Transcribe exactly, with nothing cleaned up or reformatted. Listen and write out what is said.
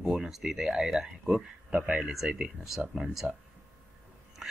Bonus दिँदै आइराखेको तपाईले चाहिँ देख्न सक्नुहुन्छ।